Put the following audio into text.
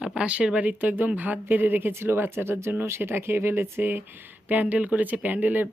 আর পাশের বাড়ির তো একদম ভাত বেড়ে রেখেছিল বাচ্চাটার জন্য, সেটা খেয়ে ফেলেছে। প্যান্ডেল করেছে, প্যান্ডেলের।